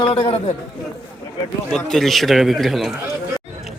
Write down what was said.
3200 টাকা বিক্রি হলো।